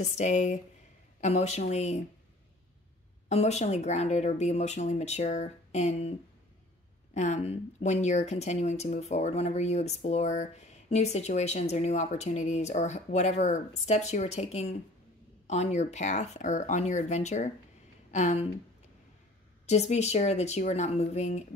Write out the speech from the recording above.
To stay emotionally grounded or be emotionally mature in when you're continuing to move forward, whenever you explore new situations or new opportunities or whatever steps you are taking on your path or on your adventure, just be sure that you are not moving.